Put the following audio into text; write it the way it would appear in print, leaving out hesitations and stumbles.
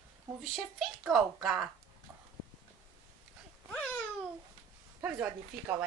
Mówi się fikołka. Powiedz ładnie fikołek.